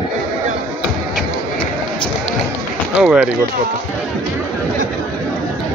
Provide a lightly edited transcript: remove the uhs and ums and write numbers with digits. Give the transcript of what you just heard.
او ویری گڈ پت۔